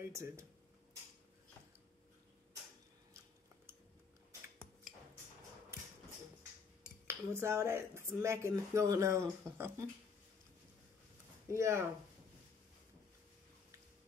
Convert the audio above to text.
What's all that smacking going on? Yeah.